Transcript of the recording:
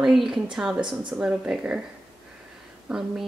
You can tell this one's a little bigger on me.